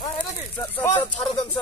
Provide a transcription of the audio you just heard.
এটা কি? Sir, sir, sir, ছাড়ো দেন স্যার।